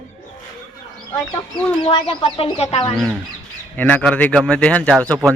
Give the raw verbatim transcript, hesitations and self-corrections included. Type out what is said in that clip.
ઓય તો ફૂલ મોજે પતંગ ચકાવવાની. હમ એના કરતી ગમે તે હે ને ચારસો.